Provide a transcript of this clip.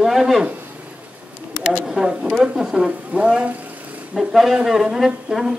Su agente ya me carga de venir un.